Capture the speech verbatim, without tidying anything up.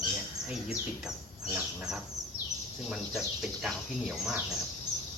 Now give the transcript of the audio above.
เนี่ยให้ยึดติดกับผนังนะครับ ซึ่งมันจะเป็นกาวที่เหนียวมากนะครับ